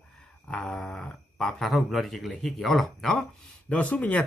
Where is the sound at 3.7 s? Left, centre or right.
Centre.